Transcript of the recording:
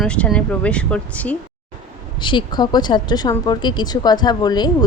অনুষ্ঠানে প্রবেশ করছি। শিক্ষক ও ছাত্র সম্পর্কে কিছু কথা বলে।